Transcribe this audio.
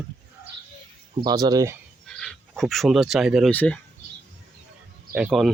বাজারে খুব সুন্দর চাহিদা রয়েছে এখন।